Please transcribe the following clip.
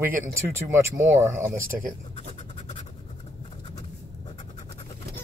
We getting too much more on this ticket.